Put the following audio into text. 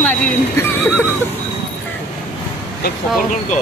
ମାରିବିନି। ଖବର କଣ କହ?